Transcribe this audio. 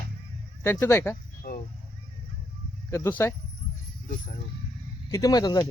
त्यांचंच आहे का? हो. का दुसरा आहे? दुसरा हो. किती मैदान झाले?